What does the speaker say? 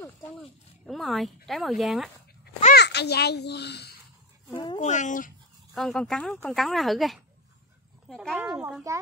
Đúng rồi, trái màu vàng á. À, da da. Con ăn nha. Con cắn ra thử coi. Cắn gì con?